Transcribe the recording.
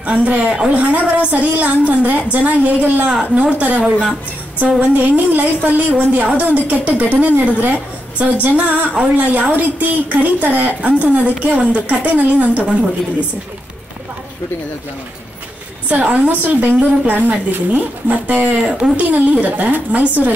ಅಂದ್ರೆ ಅವಳ ಹಣೆ ಬರ ಸರಿ ಇಲ್ಲ ಅಂತಂದ್ರೆ ಜನ ಹೇಗೆಲ್ಲ ನೋಡ್ತಾರೆ ಅವಳನ್ನ. ಸೊ ಒಂದು ಹೆಣ್ಣಿನ ಲೈಫಲ್ಲಿ ಒಂದು ಯಾವುದೋ ಒಂದು ಕೆಟ್ಟ ಘಟನೆ ನಡೆದ್ರೆ ಸೊ ಜನ ಅವಳನ್ನ ಯಾವ ರೀತಿ ಕರೀತಾರೆ ಅಂತ ಅನ್ನೋದಕ್ಕೆ ಒಂದು ಕತೆನಲ್ಲಿ ನಾನು ತಗೊಂಡು ಹೋಗಿದ್ದೀನಿ ಸರ್. ಶೂಟಿಂಗ್ ಎಲ್ಲೆಲ್ಲಿ ಪ್ಲಾನ್ ಮಾಡ್ತೀನಿ? ಸರ್, ಆಲ್ಮೋಸ್ಟ್ ಅಲ್ಲಿ ಬೆಂಗಳೂರು ಪ್ಲಾನ್ ಮಾಡ್ತಿದ್ದೀನಿ, ಮತ್ತೆ ಊಟಿನಲ್ಲಿ ಇರುತ್ತೆ, ಮೈಸೂರಲ್ಲಿ.